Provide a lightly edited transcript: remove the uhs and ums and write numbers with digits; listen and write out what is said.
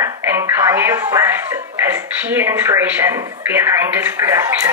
and Kanye West as key inspirations behind his production.